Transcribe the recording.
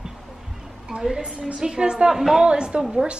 Why are you guys sitting so far Because that mall is the worst.